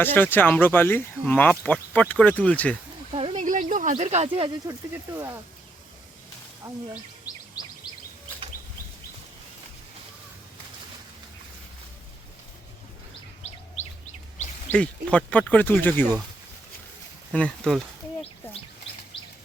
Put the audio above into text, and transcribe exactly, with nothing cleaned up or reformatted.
গাছটা হচ্ছে আম্রপালি, মা পটপট করে তুলছে। কারণ এগুলো একদম হাতের কাছে আছে, ছোট্ট ছোট্ট আমরা। এই ফটফট করে তুলছো কি গো? এনে তোল। এই একটা।